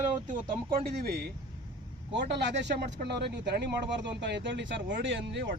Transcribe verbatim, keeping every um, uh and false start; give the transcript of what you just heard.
ನಾವು ತಂಬ್ಕೊಂಡಿದೀವಿ. ಕೋರ್ಟಲ್ಲಿ ಆದೇಶ ಮಾಡಿಸ್ಕೊಂಡವ್ರೆ, ನೀವು ಧರಣಿ ಮಾಡಬಾರ್ದು ಅಂತ. ಎದ್ದಳ್ಳಿ ಸರ್, ಹೊರಡಿ ಅಂದು.